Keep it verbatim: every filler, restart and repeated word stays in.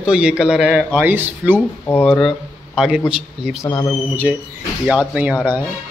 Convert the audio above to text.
तो ये कलर है आइस फ्लू और आगे कुछ अजीब सा नाम है वो मुझे याद नहीं आ रहा है।